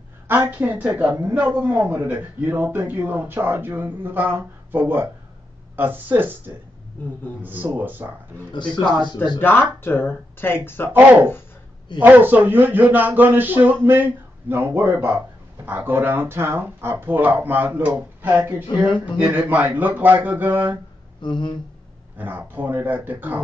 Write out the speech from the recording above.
I can't take another moment of that. You don't think you're going to charge you for what? Assisted suicide. Because the doctor takes an oath. Yeah. Oh, so you're not going to shoot me? Don't worry about it. I go downtown, I pull out my little package here, and it might look like a gun, and I point it at the car.